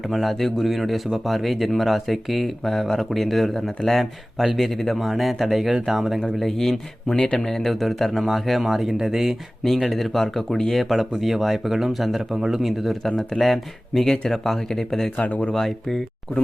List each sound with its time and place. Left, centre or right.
0.1 s speech: centre
6.4 s speech: centre
9.6 s speech: centre
15.3 s speech: left
15.5 s speech: centre